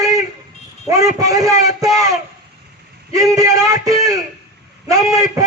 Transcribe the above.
ஒரு பகுதியாகத்தான் இந்திய நாட்டில் நம்மை.